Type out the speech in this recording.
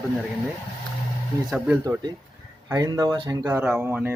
జరిగింది. ఈ సభ్యులతోటి హైందవ శంఖారావం అనే.